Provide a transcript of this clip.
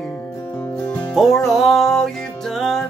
for all you've done.